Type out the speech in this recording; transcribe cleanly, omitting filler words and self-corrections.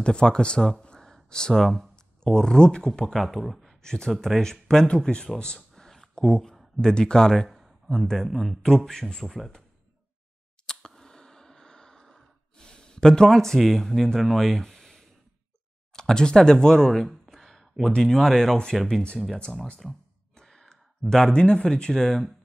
Te facă să o rupi cu păcatul și să trăiești pentru Hristos cu dedicare în trup și în suflet. Pentru alții dintre noi, aceste adevăruri odinioară erau fierbinți în viața noastră. Dar, din nefericire,